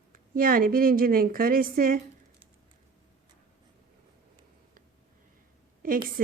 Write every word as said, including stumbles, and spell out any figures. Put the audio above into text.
Yani birincinin karesi eksi.